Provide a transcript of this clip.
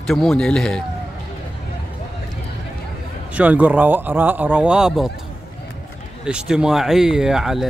ينتمون إلها، شلون نقول روابط اجتماعية على.